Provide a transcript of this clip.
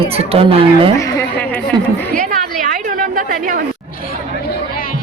வச்சுட்டோம் நாங்கள். ஏன்னா அதுல ஆயிடணும்னு தான் தனியா வந்து.